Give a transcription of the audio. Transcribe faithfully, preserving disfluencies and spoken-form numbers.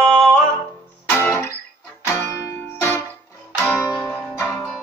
Once.